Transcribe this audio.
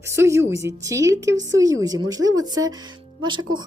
В союзі, тільки в союзі. Можливо, це ваше кохання.